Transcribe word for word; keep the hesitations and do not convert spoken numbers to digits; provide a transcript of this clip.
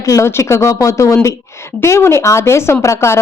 లో చిక్కగోపోతూ ఉంది. దేవుని ఆదేశం ప్రకారం.